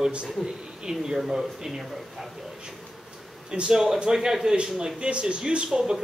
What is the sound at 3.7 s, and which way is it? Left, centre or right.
Speech, centre.